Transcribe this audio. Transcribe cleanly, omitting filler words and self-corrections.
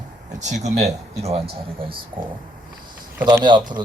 지금의 이러한 자리가 있고, 그 다음에 앞으로.